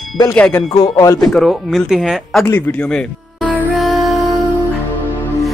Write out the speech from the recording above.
Bell के icon को all पे करो। मिलते हैं अगली वीडियो में।